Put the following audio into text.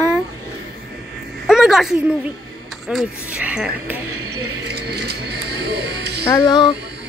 Oh my gosh, he's moving. Let me check. Hello?